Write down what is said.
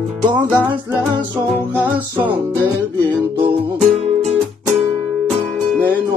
Todas las hojas son del viento, menos.